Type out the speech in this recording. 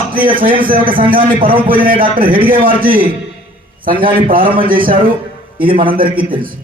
రాష్ట్రీయ స్వయం సేవక సంఘాన్ని పరమ పూజనీయ డాక్టర్ హెడ్గేవార్జీ సంఘాన్ని ప్రారంభం చేశారు. ఇది మనందరికీ తెలుసు.